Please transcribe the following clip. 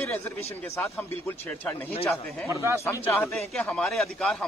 Reservation के साथ हम बिल्कुल छेड़छाड़ नहीं चाहते हैं। हम चाहते हैं कि हमारे अधिकार।